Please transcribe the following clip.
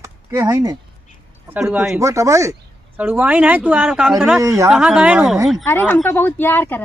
के है ने? सड़ुआइन। पूछबा तबे। सड़ुआइन है, तू यार काम करा। अरे यार, कहाँ गए हो? अरे हमका बहुत प्यार करत।